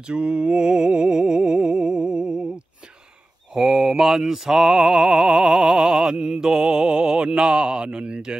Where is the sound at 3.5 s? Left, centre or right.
Centre.